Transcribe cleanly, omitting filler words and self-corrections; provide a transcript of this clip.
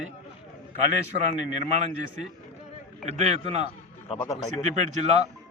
కాళేశ్వరాన్ని నిర్మాణం చేసి పెద్ద ఎత్తున సిద్దిపేట జిల్లా.